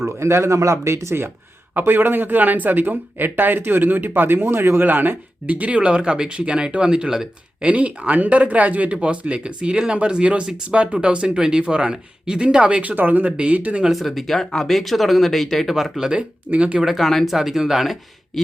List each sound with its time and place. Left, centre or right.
0.0 s a man's voice: right
1.7 s a man's voice: right
4.8 s a man's voice: right
5.5 s speech: right; by 7.2 s centre
7.6 s speech: right
13.0 s a man's voice: right
13.3 s speech: right
13.9 s speech: centre
15.7 s speech: centre
16.6 s speech: right
16.8 s speech: centre